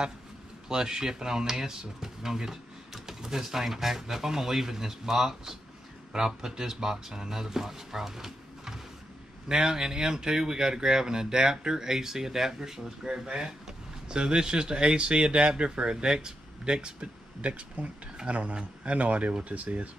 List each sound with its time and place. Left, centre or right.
0.7 s speech: centre; by 19.9 s right